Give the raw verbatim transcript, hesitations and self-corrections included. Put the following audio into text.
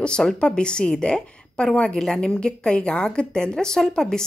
ಸ್ವಲ್ಪ ಬಿಸಿ ಇದೆ, ಪರವಾಗಿಲ್ಲ, ನಿಮಗೆ ಕೈಗೆ ಆಗುತ್ತೆ ಅಂದರೆ ಸ್ವಲ್ಪ ಬಿಸಿ.